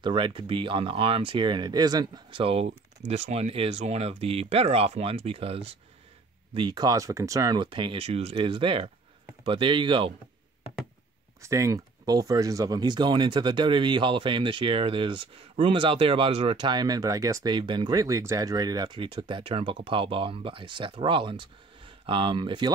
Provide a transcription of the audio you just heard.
The red could be on the arms here, and it isn't. So this one is one of the better off ones because the cause for concern with paint issues is there. But there you go. Sting, both versions of him. He's going into the WWE Hall of Fame this year. There's rumors out there about his retirement, but I guess they've been greatly exaggerated after he took that turnbuckle powerbomb by Seth Rollins. If you